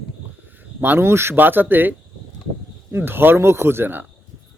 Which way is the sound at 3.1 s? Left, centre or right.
Right.